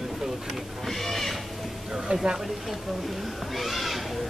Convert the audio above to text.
Philippine. Is that what it says, Philippines? Yeah.